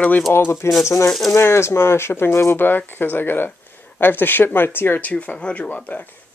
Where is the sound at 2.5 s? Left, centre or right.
Left.